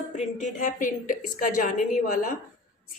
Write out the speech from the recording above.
Printed है, print इसका जाने नहीं वाला।